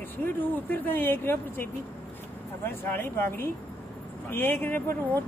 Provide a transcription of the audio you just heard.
Seat उतरता एक रपट चेपी। अब साली बागड़ी एक रपट और।